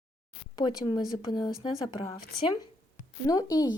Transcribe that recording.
Потім ми зупинились на заправці. Ну і